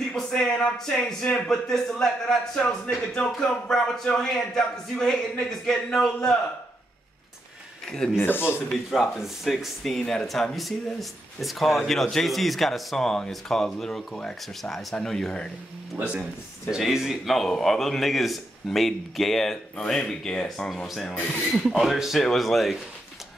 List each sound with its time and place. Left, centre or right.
0.1 s a man's voice: centre
8.2 s speech: left
8.9 s a man's voice: centre
16.0 s speech: centre
16.7 s a man's voice: centre
21.6 s speech: centre